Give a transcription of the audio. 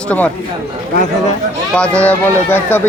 Customer 5,000 বলে। বেচা।